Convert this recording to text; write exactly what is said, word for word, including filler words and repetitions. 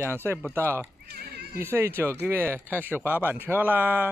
两岁不到，一岁九个月开始滑板车啦。